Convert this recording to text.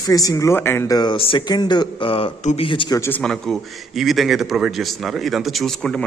Facing లో and second 2 BHK వచ్చేసి మనకు ఈ విధంగా అయితే ప్రొవైడ్ చేస్తున్నారు. ఇదంతా చూసుకుంటే.